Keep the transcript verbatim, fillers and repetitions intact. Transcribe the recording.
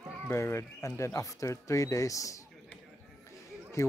buried. And then after three days, he